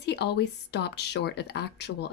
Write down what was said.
He always stopped short of actual